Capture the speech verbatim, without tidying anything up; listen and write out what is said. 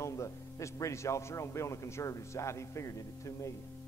On the this British officer, on be on the conservative side, he figured it at two million.